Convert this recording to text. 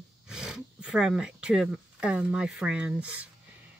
From two of my friends.